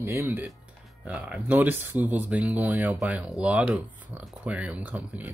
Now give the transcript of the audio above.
Named it. I've noticed Fluval's been going out buying a lot of aquarium companies.